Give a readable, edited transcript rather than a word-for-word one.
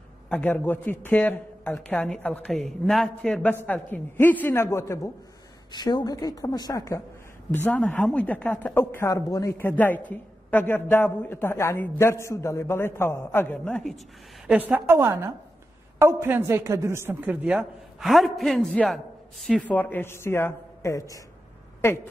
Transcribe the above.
ئەگەر گۆتی تێر ئەلکانی ئەلقەی، ناتێر بەس ئەلکین، هیچی نەگۆتبوو، شێوگەکەی تەمەشاکە بزانە هەمووی دەکاتە ئەو کاربۆنەی کە دایتی. ئەگەر دابوو یعنی دەرچوو دەڵێ بەڵێ تەواو، ئەگەر نا هیچ. ئێستا ئەوانە ئەو پێنجەی کە دروستم کردیە هەر پێنجیان C4H H8.